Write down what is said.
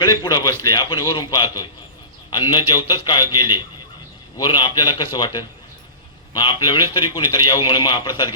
सगळे पुढे बसले, आपण वरून पाहतोय आणि न जेवताच का गेले वरून, आपल्याला कसं वाटेल? मग आपल्या वेळेस तरी कोणीतरी यावं म्हणून महाप्रसाद.